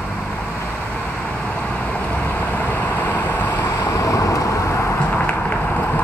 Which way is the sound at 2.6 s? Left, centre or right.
Left.